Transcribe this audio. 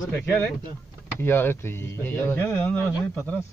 Espejear, ¿eh? Y ya, y ya. ¿De dónde vas a ir para atrás?